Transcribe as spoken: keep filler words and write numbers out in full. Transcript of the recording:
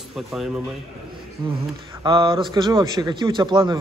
По эм эм а. Мгм. А расскажи вообще, какие у тебя планы?